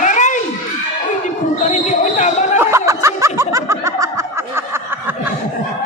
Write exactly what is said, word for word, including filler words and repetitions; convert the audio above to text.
Aray! Uy, di puta rin. Uy, tama na rin.